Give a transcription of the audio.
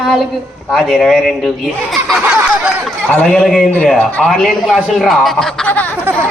4. అది 22. అలాగెలాగైందిరా? ఆన్లైన్ క్లాసులు రా.